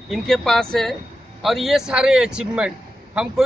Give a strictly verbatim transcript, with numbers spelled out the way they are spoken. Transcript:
इनके पास है और ये सारे अचीवमेंट हम कोई।